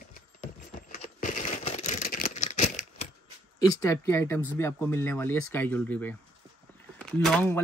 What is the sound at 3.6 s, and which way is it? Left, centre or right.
Speech, centre.